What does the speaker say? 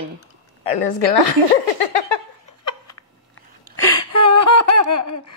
Alles klar.